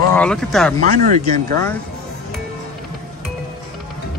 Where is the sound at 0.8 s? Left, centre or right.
Right.